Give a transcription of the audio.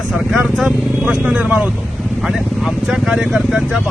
सरकारचा प्रश्न निर्माण होतो आणि आमच्या कार्यकर्त्यांच्या.